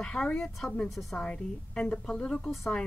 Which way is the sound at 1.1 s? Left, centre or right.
Centre.